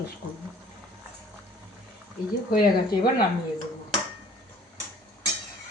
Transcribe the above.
করবো। এই যে হয়ে গেছে, এবার নামিয়ে দেবো।